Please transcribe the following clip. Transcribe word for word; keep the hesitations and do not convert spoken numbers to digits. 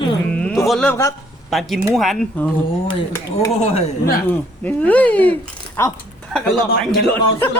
ทุกคนเริ่มครับ ปานกินหมูหัน โอ้ยโอ้ย เฮ้ยเอาพากันลอกหนังกินรถ